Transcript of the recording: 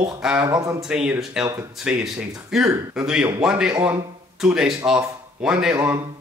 Want dan train je dus elke 72 uur. Dan doe je one day on, 2 days off, one day on,